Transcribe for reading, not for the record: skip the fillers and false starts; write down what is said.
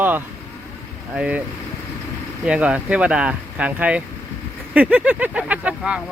ไอ้ ยังก่อนเทวดาขางใคร ไปที่สองข้าง.